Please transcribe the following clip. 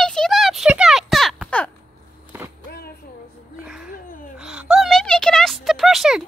Crazy lobster guy. Oh, maybe I can ask the person.